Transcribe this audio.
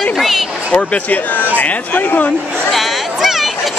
Or Biscuit. That's right, hon. That's right.